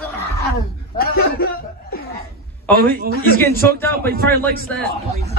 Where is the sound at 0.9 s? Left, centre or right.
Left.